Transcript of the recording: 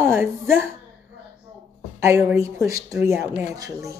I already pushed 3 out naturally.